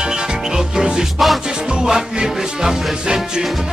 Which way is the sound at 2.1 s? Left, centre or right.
Centre.